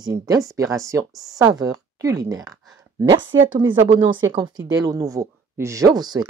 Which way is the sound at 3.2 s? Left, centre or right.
Right.